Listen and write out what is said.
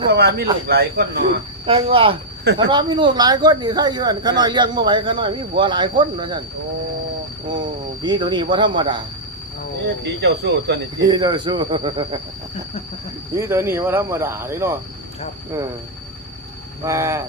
ว่ามีลูกหลายคนเนาะ แม่งว่าคันว่ามีลูกหลายคนนี่ใครอยู่อั่นขน้อยเลี้ยงบ่ไหวขน้อยมีผัวหลายคนว่าซั่น โอ้ โอ้ผีตัวนี้บ่ธรรมดา นี่ผีเจ้าสู้ตัวนี้ ผีเจ้าสู้ ผีตัวนี้บ่ธรรมดาเลยเนาะ ครับ เออว่า